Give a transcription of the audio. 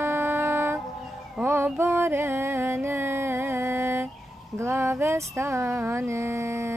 Oborene glave stane.